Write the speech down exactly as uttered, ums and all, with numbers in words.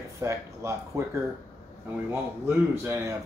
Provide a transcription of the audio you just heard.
Effect a lot quicker, and we won't lose any of